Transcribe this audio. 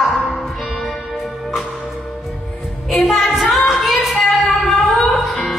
If I don't get fed no more.